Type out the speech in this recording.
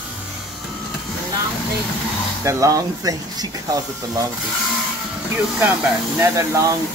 The long thing. The long thing. She calls it the long thing. Cucumber, another long